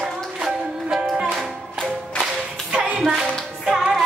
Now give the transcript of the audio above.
설마.